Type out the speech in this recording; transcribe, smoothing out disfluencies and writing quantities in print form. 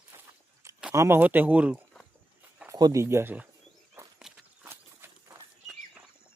આમાં હોતે હુર ખોદી ગયા છે.